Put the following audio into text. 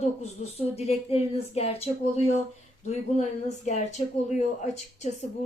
Dokuzlusu, dilekleriniz gerçek oluyor, duygularınız gerçek oluyor. Açıkçası.